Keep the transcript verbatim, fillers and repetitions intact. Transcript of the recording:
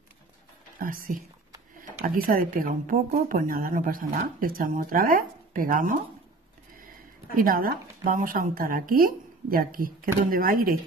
Así. Aquí se ha despegado un poco, pues nada, no pasa nada. Le echamos otra vez, pegamos. Y nada, vamos a untar aquí y aquí, que es donde va aire.